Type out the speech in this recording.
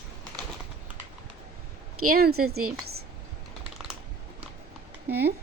কে আনছে চিপস? হ্যাঁ।